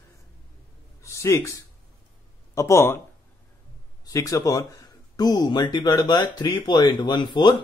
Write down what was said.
6 upon 2 multiplied by 3.14.